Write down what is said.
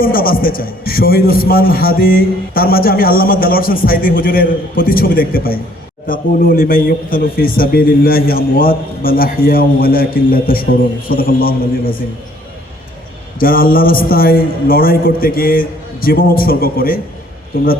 জীবনটা বাঁচতে চাই। শহীদ উসমান হাদি, তার মাঝে আমি আল্লামা দেলাওয়ার হোসেন সাঈদী হুজুরের প্রতিচ্ছবি দেখতে পাই। তাকুলু লিমান ইউকতালু ফি সাবিলিল্লাহি আমওয়াত বাল আহইয়াউ ওয়ালাকিন লা তাশউরুন। সাদাকাল্লাহুল আলিয়্যুল আযীম। যারা আল্লাহর রাস্তায় লড়াই করতে গিয়ে জীবন উৎসর্গ করে, তোমরা।